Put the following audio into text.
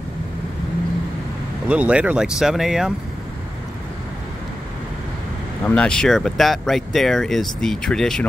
A little later, like 7 a.m. I'm not sure, but that right there is the traditional